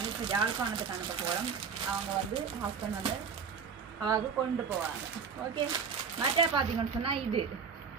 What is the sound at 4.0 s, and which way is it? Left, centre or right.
Speech, centre.